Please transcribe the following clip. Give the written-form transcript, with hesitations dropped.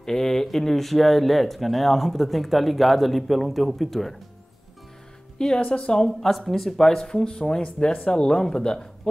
energia elétrica, né? A lâmpada tem que estar ligada ali pelo interruptor. E essas são as principais funções dessa lâmpada.